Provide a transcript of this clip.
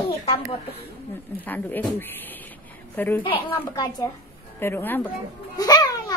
Hitam putih. Tanduke baru kayak ngambek aja. Baru ngambek.